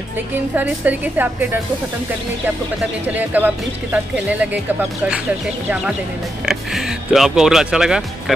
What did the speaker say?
लेकिन सर इस तरीके से आपके डर को ख़त्म करेंगे कि आपको पता नहीं चलेगा कब आप लीच के साथ खेलने लगे, कब आप कट करके हिजामा देने लगे। तो आपको ओवरऑल अच्छा लगा?